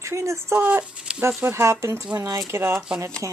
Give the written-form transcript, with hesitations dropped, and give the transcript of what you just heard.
Train of thought. That's what happens when I get off on a tangent.